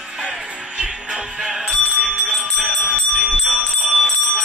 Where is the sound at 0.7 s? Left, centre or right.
Centre.